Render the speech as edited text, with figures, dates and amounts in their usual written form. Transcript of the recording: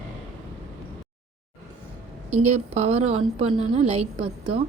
இங்கே power on பண்ணோன்னா light பற்றும்.